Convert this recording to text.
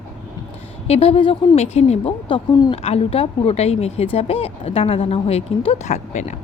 এভাবে যখন মেখে নেব তখন আলুটা পুরোটাই মেখে যাবে, দানা দানা হয়ে কিন্তু থাকবে না।